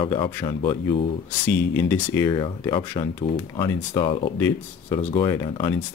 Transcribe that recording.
Have the option, but you see in this area the option to uninstall updates. So let's go ahead and uninstall.